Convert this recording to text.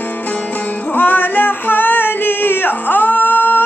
وعلى حالي.